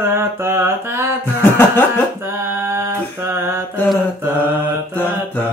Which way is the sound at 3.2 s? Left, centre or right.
Right.